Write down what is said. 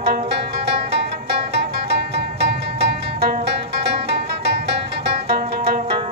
(no speech)